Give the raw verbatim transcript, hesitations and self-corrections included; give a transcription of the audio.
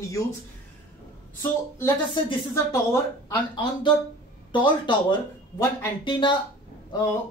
Use. So let us say this is a tower, and on the tall tower one antenna uh,